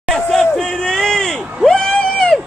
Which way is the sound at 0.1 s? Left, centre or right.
Centre.